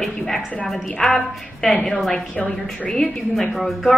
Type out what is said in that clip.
If you exit out of the app, then it'll like kill your tree. You can like grow a